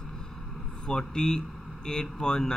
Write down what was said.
48.9.